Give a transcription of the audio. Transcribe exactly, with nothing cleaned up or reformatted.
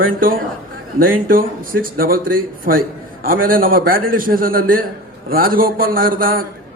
Seven two nine two six double three five. ಆಮೇಲೆ ನಮ್ಮ battery ಸ್ಟೇಷನಲ್ಲಿ Rajagopal ನಗರದ.